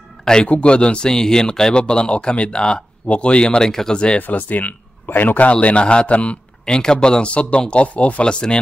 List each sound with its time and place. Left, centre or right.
0.2 s music: centre
0.5 s speech: left; by 4.0 s centre
4.2 s speech: left
5.5 s a man's voice: left
6.6 s speech: centre